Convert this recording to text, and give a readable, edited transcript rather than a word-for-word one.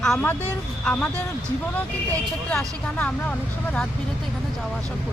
আমাদের জীবনও কিন্তু এক্ষেত্রে আসে, কেন আমরা অনেক সময় রাত বিরেতে এখানে যাওয়া আসা করি।